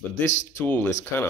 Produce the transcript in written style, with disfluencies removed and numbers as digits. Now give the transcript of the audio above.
But this tool is kind of